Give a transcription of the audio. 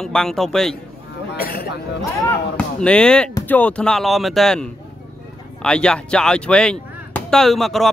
បាំងធំពេកនេះចូលថ្នាក់ល្អមែនតើអាយ៉ាចាក់ឲ្យឆ្វេងទៅមកគ្រាប់។